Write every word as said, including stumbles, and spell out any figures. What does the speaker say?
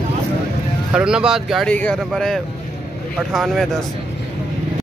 हारूनाबाद गाड़ी का नंबर है अठानवे दस।